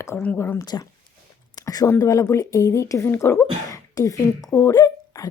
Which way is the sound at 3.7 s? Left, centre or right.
Left.